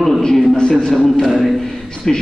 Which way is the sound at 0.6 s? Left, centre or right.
Centre.